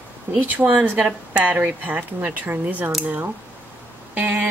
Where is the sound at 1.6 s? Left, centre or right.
Right.